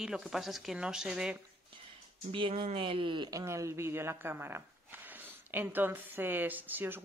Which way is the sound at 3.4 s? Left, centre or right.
Right.